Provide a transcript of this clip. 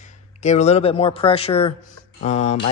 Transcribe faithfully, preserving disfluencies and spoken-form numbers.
Gave it a little bit more pressure. Um, I